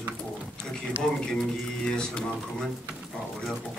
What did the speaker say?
특히 홈 경기에서만큼은 우리가 꼭.